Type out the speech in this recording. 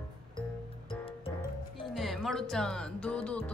いいね、まろちゃん堂々と。